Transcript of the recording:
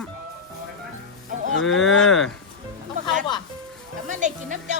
เออ เอาเขาบ่ แต่มันได้กินน้ำเจ้า